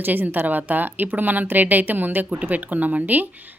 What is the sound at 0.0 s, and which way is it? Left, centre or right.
A woman's voice, right.